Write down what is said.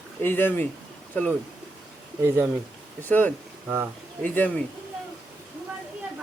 এই যে আমি, চলুন। এই যে আমি। শুন। হ্যাঁ। এই যে আমি।